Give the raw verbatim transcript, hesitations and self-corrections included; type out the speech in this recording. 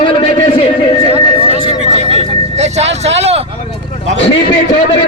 దయచేసి. సిపి చౌదరి.